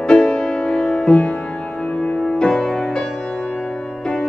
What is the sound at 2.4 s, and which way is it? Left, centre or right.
Music, centre.